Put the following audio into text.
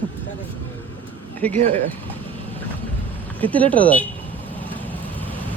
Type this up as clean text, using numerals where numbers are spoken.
हे घे. किती लिटर आहे?